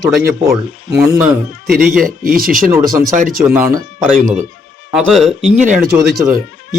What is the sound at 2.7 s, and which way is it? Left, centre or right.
Speech, centre.